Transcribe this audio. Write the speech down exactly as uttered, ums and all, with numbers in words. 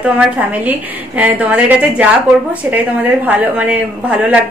তো আমার ফ্যামিলি, তোমাদের কাছে যা করব সেটাই তোমাদের ভালো, মানে ভালো লাগবে।